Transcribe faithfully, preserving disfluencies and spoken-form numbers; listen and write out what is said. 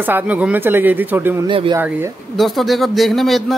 साथ में घूमने चले गई थी छोटी मुन्नी, अभी आ गई है। दोस्तों देखो, देखने में इतना।